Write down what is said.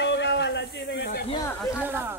Aquí a la.